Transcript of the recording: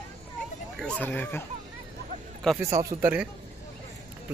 कैसा रहेगा, काफ़ी साफ सुथरा है।